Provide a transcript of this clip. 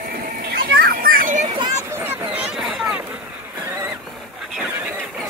I don't want you taking a picture.